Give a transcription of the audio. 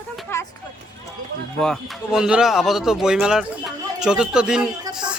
বাহ। তো বন্ধুরা, আপাতত বইমেলার চতুর্থ দিন।